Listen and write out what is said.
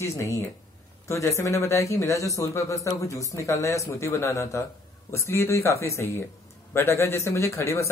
चीज़ नहीं है। तो जैसे मैंने बताया कि मेरा जो सोल पर्पस था वो जूस निकालना या स्मूथी बनाना था, उसके लिए तो ये काफ़ी सही है। बट अगर जैसे मुझे खड़े मसाले